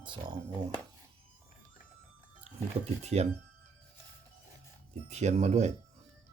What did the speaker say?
สององค์ นี่ก็ติดเทียน ติดเทียนมาด้วย